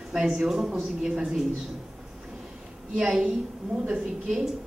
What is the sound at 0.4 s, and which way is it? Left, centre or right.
A woman's voice, centre.